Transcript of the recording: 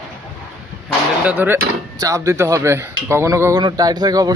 হ্যান্ডেলটা ধরে চাপ দিতে হবে, কখনো কখনো টাইট থাকে।